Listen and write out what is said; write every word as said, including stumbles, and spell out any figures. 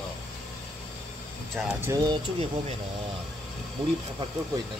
자, 저쪽에 보면은 물이 팔팔 끓고 있는.